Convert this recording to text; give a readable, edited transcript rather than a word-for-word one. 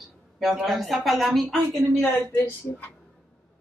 Voy a poner esta falda a mí. Ay, que no mira el precio.